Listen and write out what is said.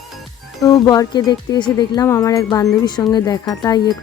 তো বরকে দেখতে এসে দেখলাম আমার এক বান্ধবীর সঙ্গে দেখা, তাই একটু।